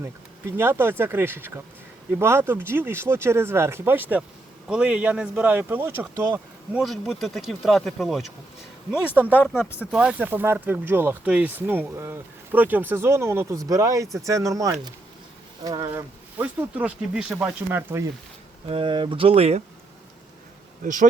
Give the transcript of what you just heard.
Піднята оця кришечка. І багато бджіл йшло через верх. І бачите, коли я не збираю пилочок, то можуть бути такі втрати пилочку. Ну і стандартна ситуація по мертвих бджолах. Тобто, ну, протягом сезону воно тут збирається, це нормально. Ось тут трошки більше бачу мертвої бджоли. Що